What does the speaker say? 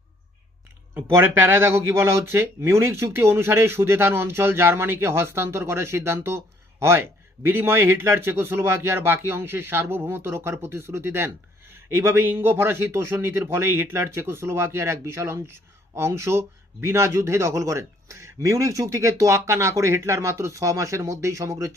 পরে প্যারায় দেখো কি বলা হচ্ছে, মিউনিখ চুক্তি অনুসারে সুদেতান অঞ্চল জার্মানিকে হস্তান্তর করার সিদ্ধান্ত হয়। বিনিময়ে হিটলার চেকোস্লোভাকিয়ার বাকি অংশের সার্বভৌমত্ব রক্ষার প্রতিশ্রুতি দেন। এইভাবে ইঙ্গো ফরাসি তোষণ নীতির ফলেই হিটলার চেকোস্লোভাকিয়ার এক বিশাল অংশ বিনা যুদ্ধে দখল করেন। মিউনিখ চুক্তিকে তোয়াক্কা না করে হিটলার মাত্র 6 মাসের মধ্যেই সমগ্র